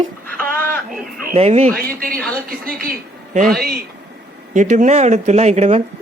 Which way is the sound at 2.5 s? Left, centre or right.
Right.